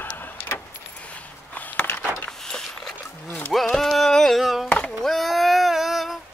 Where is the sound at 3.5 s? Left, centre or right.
Centre.